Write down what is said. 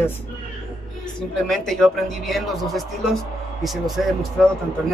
Simplemente yo aprendí bien los dos estilos y se los he demostrado tanto al